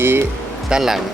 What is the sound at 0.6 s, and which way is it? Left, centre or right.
Speech, centre.